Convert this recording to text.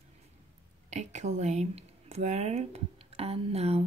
Acclaim, verb and noun.